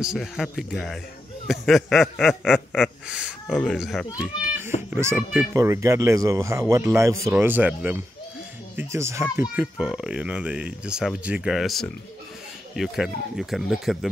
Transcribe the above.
Just a happy guy. Always happy. You know, some people, regardless of what life throws at them, they're just happy people. You know, they just have jiggers, and you can look at them.